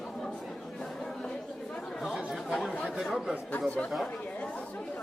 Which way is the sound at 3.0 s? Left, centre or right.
Centre.